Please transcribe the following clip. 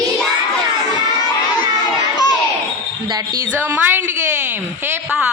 That is a mind game. हे पहा.